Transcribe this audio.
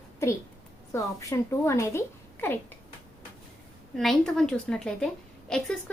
3. So option 2 అనేది correct. Ninth one చూసినట్లయితే, X.